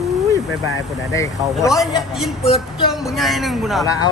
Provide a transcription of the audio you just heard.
ย บายบาย พุ่นน่ะ ได้เข้า ร้อยเฮ็ดตีนเปิดเจิงบักใหญ่หนึ่งพุ่นน่ะ เอาละ เอา